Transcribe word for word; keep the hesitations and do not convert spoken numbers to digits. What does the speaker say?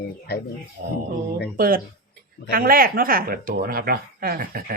ไผเบิ่ง อ๋อ โอ้เปิดครั้งแรกเนาะค่ะ เปิดตัวนะครับเนาะ ค่ะ